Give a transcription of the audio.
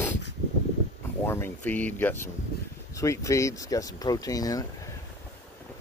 Warming feed, got some sweet feeds, got some protein in it.